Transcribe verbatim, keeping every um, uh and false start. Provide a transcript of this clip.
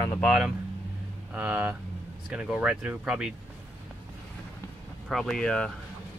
On the bottom, uh, it's gonna go right through, probably, probably uh,